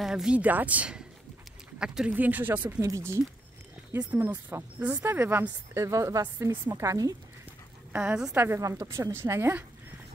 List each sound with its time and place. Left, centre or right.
0.0 s speech: centre
0.4 s a woman's voice: centre
2.1 s speech: right
2.8 s a woman's voice: right
4.1 s speech: right
5.8 s a woman's voice: right
7.9 s a woman's voice: centre
8.5 s a woman's voice: right